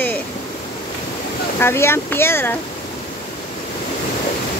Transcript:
Habían piedras.